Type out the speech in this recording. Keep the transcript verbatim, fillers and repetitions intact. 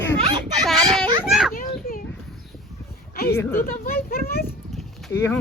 તારે આયુષ કેવું છે? આયુષ, તું તો બોલ ફરમાઈશ. એ હું.